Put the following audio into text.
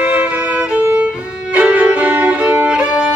(no speech)